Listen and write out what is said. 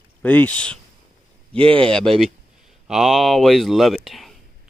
Peace. Yeah, baby. Always love it.